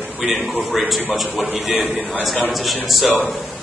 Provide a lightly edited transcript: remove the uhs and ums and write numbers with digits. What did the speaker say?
We didn't incorporate too much of what he did in his competition. So.